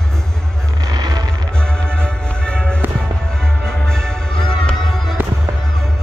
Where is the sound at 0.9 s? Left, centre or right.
Right.